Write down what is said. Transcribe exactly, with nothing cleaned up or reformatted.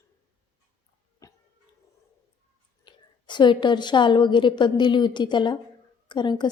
Sweater, शाल वगैरे पण दिली होती त्याला, कारण कसं.